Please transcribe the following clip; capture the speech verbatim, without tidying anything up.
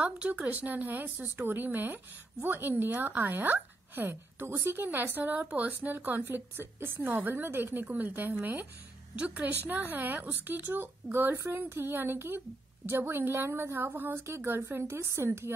अब जो कृष्णन है इस स्टोरी में वो इंडिया आया है, तो उसी के नेशनल और पर्सनल कॉन्फ्लिक्ट्स इस नॉवल में देखने को मिलते हैं हमें। जो कृष्णा है उसकी जो गर्लफ्रेंड थी, यानी कि जब वो इंग्लैंड में था वहां उसकी गर्लफ्रेंड थी सिंथिया।